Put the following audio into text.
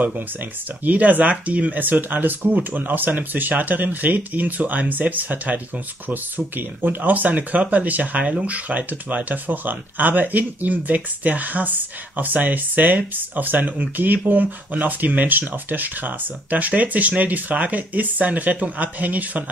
Verfolgungsängste. Jeder sagt ihm, es wird alles gut, und auch seine Psychiaterin rät ihn, zu einem Selbstverteidigungskurs zu gehen. Und auch seine körperliche Heilung schreitet weiter voran. Aber in ihm wächst der Hass auf sich selbst, auf seine Umgebung und auf die Menschen auf der Straße. Da stellt sich schnell die Frage, ist seine Rettung abhängig von